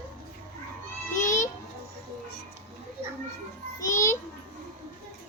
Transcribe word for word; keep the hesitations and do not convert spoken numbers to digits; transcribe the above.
C C.